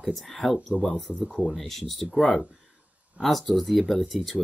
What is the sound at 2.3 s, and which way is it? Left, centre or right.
Speech, centre.